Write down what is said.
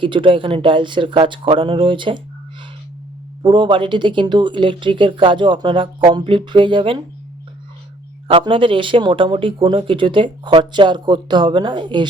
কিছুটা এখানে টাইলসের কাজ করানো রয়েছে। পুরো বাড়িটিতে কিন্তু ইলেকট্রিকের কাজও আপনারা কমপ্লিট পেয়ে যাবেন। আপনাদের এসে মোটামুটি কোনো কিছুতে খরচা আর করতে হবে না।